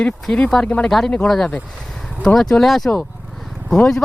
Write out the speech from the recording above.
Free parking মানে গাড়ি নিয়ে ঘোরা যাবে। তোমরা চলে আসো ঘোষ।